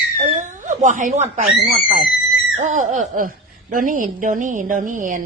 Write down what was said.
เออ บอกให้นวดไป ให้นวดไป เออ เดี๋ยวนี้ เดี๋ยวนี้ เดี๋ยวนี้